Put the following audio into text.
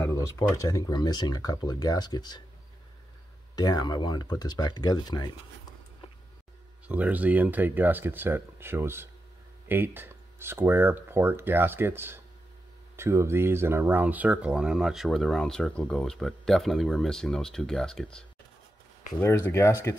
Out of those ports, I think we're missing a couple of gaskets. Damn, I wanted to put this back together tonight. So there's the intake gasket set. Shows 8 square port gaskets, 2 of these and a round circle, and I'm not sure where the round circle goes, but definitely we're missing those 2 gaskets. So there's the gasket.